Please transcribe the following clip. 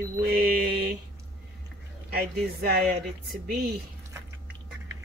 The way I desired it to be.